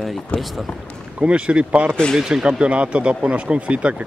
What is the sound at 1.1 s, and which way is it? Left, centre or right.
Speech, right.